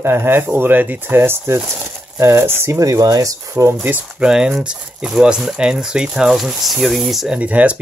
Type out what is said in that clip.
I have already tested a similar device from this brand. It was an N3000 series and it has